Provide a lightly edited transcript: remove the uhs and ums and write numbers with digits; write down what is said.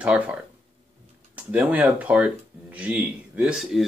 Guitar part. Then we have part G. This is